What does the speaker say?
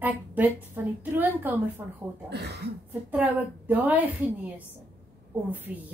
Ek bid van die troonkamer van God af. Vertrou ek daai genesing om vir